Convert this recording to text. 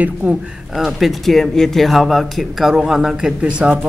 Երկու պետք է, եթե կարողանանք այդպես։